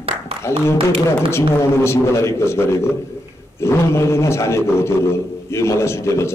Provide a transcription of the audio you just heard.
खालि एउटै कुरा थियो, चिनोमा मैले शिवलाई रिक्वेस्ट गरेको, रोल मैले नै छानेको हो त्यो रोल, यो मलाई सुटेबल छ।